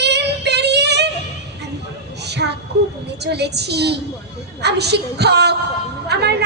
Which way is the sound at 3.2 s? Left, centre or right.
Right.